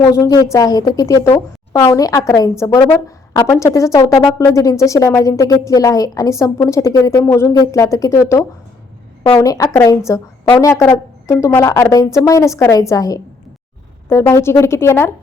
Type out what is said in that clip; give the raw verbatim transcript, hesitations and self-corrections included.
मोजून घ्यायचा आहे, तर किती येतो? पावणे अकरा इंच, बरोबर. आपण छातीचा चौथा भाग प्लस दीड इंच शिलाई मार्जिन ते घेतलेला आहे आणि संपूर्ण छाती घेर इथे मोजून घेतला तर किती होतो? पावणे अकरा इंच. पावणे अकरातून तुम्हाला अर्धा इंच मायनस करायचं आहे, तर बाहीची घडी किती येणार?